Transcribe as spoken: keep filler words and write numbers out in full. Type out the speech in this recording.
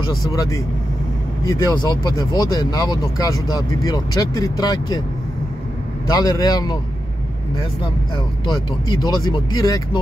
Da se uradi i deo za otpadne vode, navodno kažu da bi bilo četiri trake, da li je realno, ne znam, evo, to je to. I dolazimo direktno.